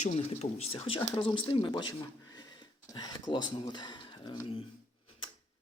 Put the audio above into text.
Нічого в них не вийде. Хоча разом з тим ми бачимо класно от.